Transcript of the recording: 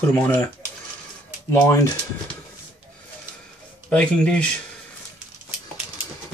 Put them on a lined baking dish.